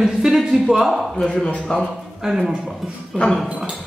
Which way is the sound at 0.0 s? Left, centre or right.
Centre.